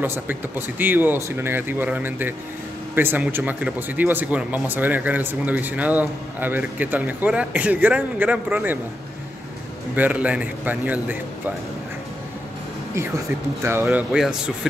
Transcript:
Los aspectos positivos y lo negativo realmente pesa mucho más que lo positivo, así que bueno, vamos a ver acá en el segundo visionado a ver qué tal mejora. El gran, gran problema, verla en español de España. Hijos de puta, ahora voy a sufrir.